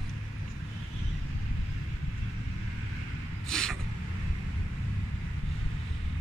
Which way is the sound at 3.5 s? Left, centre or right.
Centre.